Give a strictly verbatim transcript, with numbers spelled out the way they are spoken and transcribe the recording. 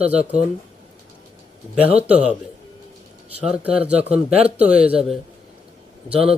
যখন ব্যাহত হবে, সরকার যখন ব্যর্থ হয়ে যাবে, জন।